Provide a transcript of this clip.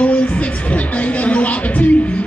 In 6 foot, they ain't got no opportunity.